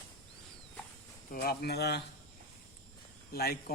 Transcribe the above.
তো আপনারা লাইক।